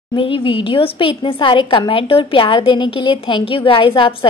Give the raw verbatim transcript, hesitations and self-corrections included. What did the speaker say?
मेरी वीडियोस पे इतने सारे कमेंट और प्यार देने के लिए thank you guys आप।